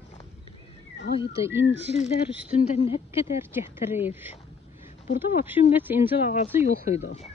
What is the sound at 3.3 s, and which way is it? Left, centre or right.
Speech, centre.